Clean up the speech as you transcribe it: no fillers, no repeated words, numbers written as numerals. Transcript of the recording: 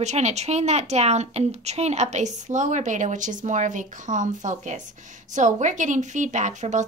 We're trying to train that down and train up a slower beta, which is more of a calm focus. So we're getting feedback for both